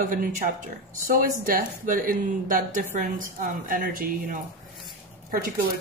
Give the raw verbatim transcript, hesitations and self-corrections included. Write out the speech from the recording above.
Of a new chapter. So is death, but in that different um, energy, you know, particular.